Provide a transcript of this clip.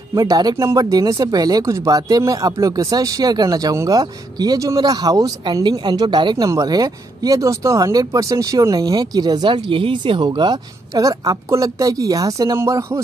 मैं direct number देने से पहले कुछ बातें मैं आप लोग के साथ शेयर करना चाहूँगा कि ये जो मेरा house ending and जो डायरेक्ट नंबर है ये दोस्तों 100% श्योर नहीं है कि रिजल्ट यही से होगा। अगर आपको लगता है कि यहाँ से नंबर हो